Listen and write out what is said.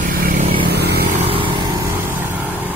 (no speech)